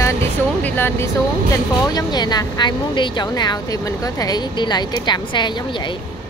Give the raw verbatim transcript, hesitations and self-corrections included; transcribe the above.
Lên đi xuống, đi lên đi xuống trên phố giống vậy nè. Ai muốn đi chỗ nào thì mình có thể đi lại cái trạm xe giống vậy.